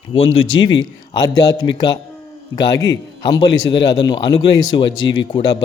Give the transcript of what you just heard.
ಒಂದು ಜೀವಿ ಆಧ್ಯಾತ್ಮಿಕಗಾಗಿ ಹಂಬಲಿಸಿದರೆ ಅದನ್ನು ಅನುಗ್ರಹಿಸುವ ಜೀವಿ ಕೂಡ.